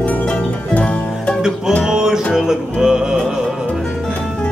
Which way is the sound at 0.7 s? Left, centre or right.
Left.